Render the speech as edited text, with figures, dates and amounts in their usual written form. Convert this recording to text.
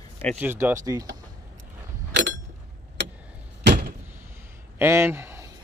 It's just dusty. And